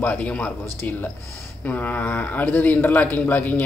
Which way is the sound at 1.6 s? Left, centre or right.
Left.